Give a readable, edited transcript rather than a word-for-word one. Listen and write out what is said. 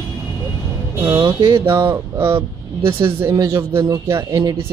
Okay, now this is the image of the Nokia N86.